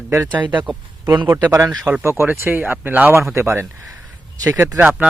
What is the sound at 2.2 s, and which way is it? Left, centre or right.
Speech, right.